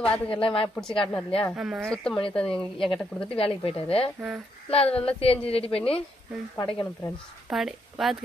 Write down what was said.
வாத்துக்கெல்லாம் பிடிச்சி காட்டினார் இல்லையா, சுத்தம் பண்ணி தந்து என்கிட்ட கொடுத்துட்டு வேலைக்கு போயிட்டாரு. நான் அதெல்லாம் செஞ்சு ரெடி பண்ணி படைக்கணும் ஃப்ரெண்ட்ஸ். வாத்து.